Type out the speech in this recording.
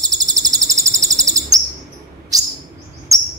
(no speech)